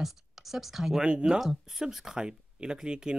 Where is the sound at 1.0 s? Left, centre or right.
Right.